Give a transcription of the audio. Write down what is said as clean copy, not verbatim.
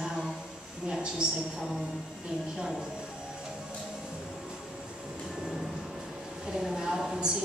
Now we actually saved from being killed. Getting them out and seeing.